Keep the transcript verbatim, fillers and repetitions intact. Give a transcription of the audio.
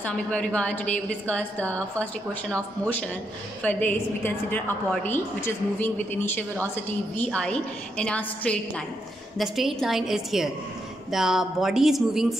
Assalamualaikum everyone. Today we discuss the first equation of motion. For this, we consider a body which is moving with initial velocity V I in a straight line. The straight line is here. The body is moving.